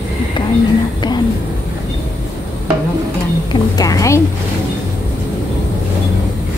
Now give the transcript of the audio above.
Cải nấu canh. Canh cải.